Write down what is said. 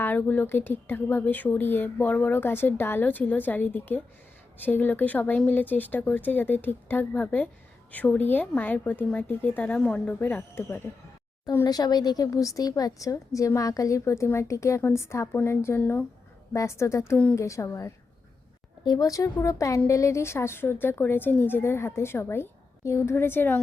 তারগুলোকে ঠিকঠাকভাবে সরিয়ে, বড় বড় গাছের ডালও ছিল চারিদিকে, সেগুলোকে সবাই মিলে চেষ্টা করছে যাতে ঠিকঠাকভাবে সরিয়ে মায়ের প্রতিমাটিকে তারা মণ্ডপে রাখতে পারে। তোমরা সবাই দেখে বুঝতেই পারছো যে মা কালীর প্রতিমাটিকে এখন স্থাপনের জন্য ব্যস্ততা তুঙ্গে সবার। এবছর পুরো প্যান্ডেলেরই সাজসজ্জা করেছে নিজেদের হাতে সবাই। কেউ ধরেছে রঙ।